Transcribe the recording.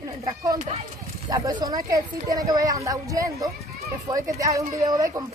Mientras contra. La persona que sí tiene que ver anda huyendo, que fue el que hay un video de.